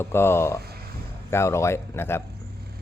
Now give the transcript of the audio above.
ก็ 900 นะครับ